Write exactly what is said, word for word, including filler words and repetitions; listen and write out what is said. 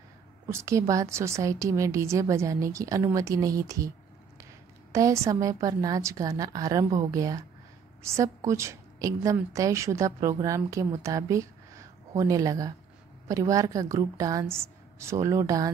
उसके बाद सोसाइटी में डीजे बजाने की अनुमति नहीं थी। तय समय पर नाच गाना आरंभ हो गया। सब कुछ एकदम तयशुदा प्रोग्राम के मुताबिक होने लगा। परिवार का group dance, solo dance.